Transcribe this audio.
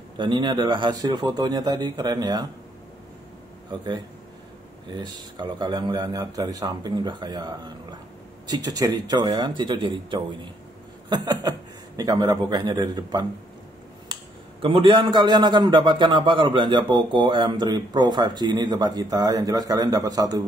Dan ini adalah hasil fotonya tadi, keren ya. Oke. Yes, kalau kalian melihatnya dari samping udah kayak anu lah, Chicco Jericho ya kan, Chicco Jericho ini. Ini kamera bokehnya dari depan. Kemudian kalian akan mendapatkan apa kalau belanja Poco M3 Pro 5G ini di tempat kita? Yang jelas kalian dapat satu